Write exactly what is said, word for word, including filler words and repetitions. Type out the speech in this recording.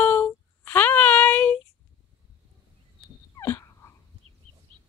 Hi.